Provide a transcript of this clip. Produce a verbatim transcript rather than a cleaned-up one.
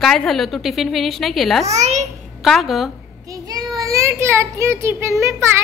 काय झालं? तू टिफिन फिनिश नाही केलास का ग? टीचर बोले टिफिन में.